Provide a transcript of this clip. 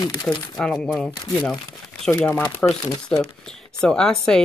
Because I don't want to, you know, show y'all my personal stuff. So I say.